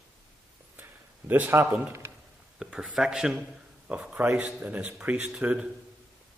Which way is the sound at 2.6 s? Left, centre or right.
Centre.